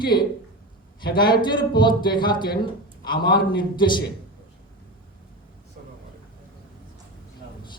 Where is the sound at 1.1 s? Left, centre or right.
Centre.